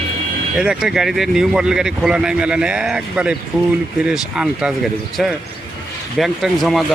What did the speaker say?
এই যে একটা গাড়িতে নিউ মডেল গাড়ি, খোলা নাই মেলা নাই, একবারে full fresh untouch গাড়ি, বুঝছে? ব্যাংক ট্যাঙ্ক জমা।